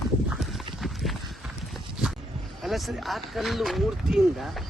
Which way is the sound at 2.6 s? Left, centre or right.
Centre.